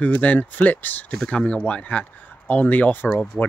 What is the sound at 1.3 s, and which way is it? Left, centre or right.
Speech, left.